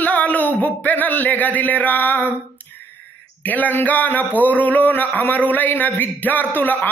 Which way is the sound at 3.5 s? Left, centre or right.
Left.